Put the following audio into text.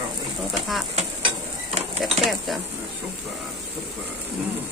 หมูกระทะแซ่บๆ จ้ะ Super, super.